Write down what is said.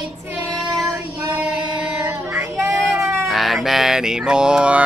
To you. And many more.